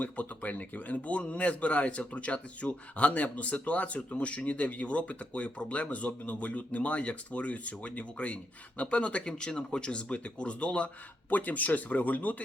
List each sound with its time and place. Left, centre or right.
0.0 s speech: left
11.3 s speech: left